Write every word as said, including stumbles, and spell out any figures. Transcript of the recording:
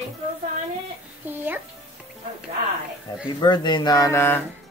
Sprinkles on it? Yep. All right. Happy birthday, Nana.